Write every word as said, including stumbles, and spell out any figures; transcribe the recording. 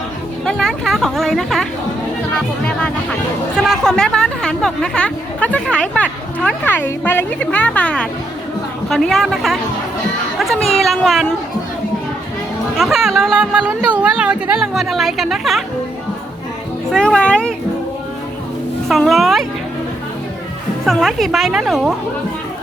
เป็นร้านค้าของอะไรนะคะ สมาคมแม่บ้านทหารบก สมาคมแม่บ้านทหารบกนะคะเขาจะขายบัตรช้อนไข่ใบละ ยี่สิบห้า บาท ขออนุญาตนะคะ ก็จะมีรางวัล เอาค่ะ เราลองมาลุ้นดูว่าเราจะได้รางวัลอะไรกันนะคะ ซื้อไว้ สองร้อย สองร้อยกี่ใบนะหนู